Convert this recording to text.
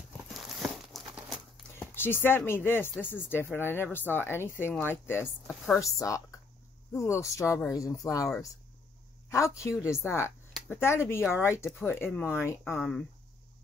She sent me this. This is different. I never saw anything like this. A purse sock. With little strawberries and flowers. How cute is that? But that'd be all right to put in my